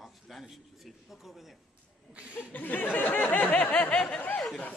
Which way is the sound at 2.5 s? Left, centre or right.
Left.